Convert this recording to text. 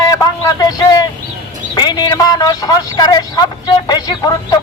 বাংলাদেশে বিনির্মাণ ও সংস্কারের সবচেয়ে বেশি গুরুত্ব।